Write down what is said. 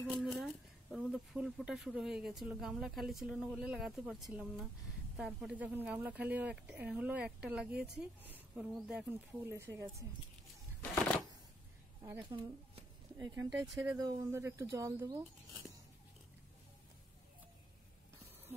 বন্ধুরা, ওর মধ্যে ফুল ফোটা শুরু হয়ে গেছিলো, গামলা খালি ছিল না বলে লাগাতে পারছিলাম না। তারপরে যখন গামলা খালি হলো একটা লাগিয়েছি, ওর মধ্যে এখন ফুল এসে গেছে। আর এখন এখানটায় ছেড়ে দেবো বন্ধুরা, একটু জল দেবো।